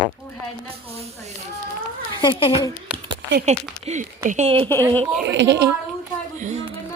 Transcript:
હું હેરને કોમ કરી રહી છું. કોમ એટલે વાળવું થાય, બુદ્ધિ વગરના.